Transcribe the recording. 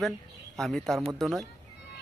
আমি তার মধ্যে নয়।